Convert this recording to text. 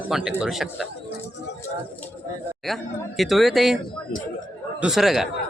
Contact करू शकता का? किती वेळ ते दुसरं का?